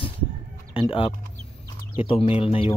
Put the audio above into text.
And up, itong male na yung